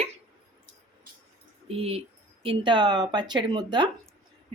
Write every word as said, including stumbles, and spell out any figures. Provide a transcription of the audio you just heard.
ఈ ఇంత పచ్చడి ముద్ద.